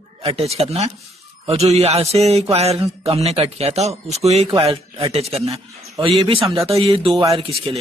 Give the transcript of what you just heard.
Attach करना है और जो यहाँ से एक वायर हमने कट किया था उसको एक वायर अटैच करना है। और ये भी समझाता हूँ ये दो वायर किसके लिए।